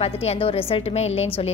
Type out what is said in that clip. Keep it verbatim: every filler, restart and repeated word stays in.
பார்த்துட்டு எந்த ஒரு ரிசல்ட்டுமே இல்லைன்னு சொல்லி.